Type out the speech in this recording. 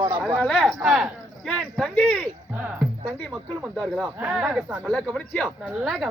அதனால என் தங்கை மக்களும் வந்தார்களா? நல்லா கவனிச்சியா? நல்லா.